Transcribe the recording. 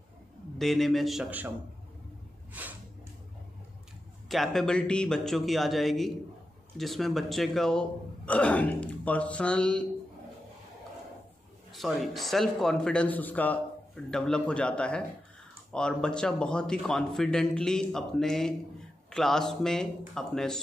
देने में सक्षम। कैपेबिलिटी बच्चों की आ जाएगी, जिसमें बच्चे का वो personal self confidence उसका डेवलप हो जाता है और बच्चा बहुत ही कॉन्फिडेंटली अपने क्लास में, अपने।